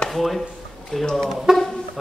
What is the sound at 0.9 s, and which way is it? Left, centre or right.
Speech, left.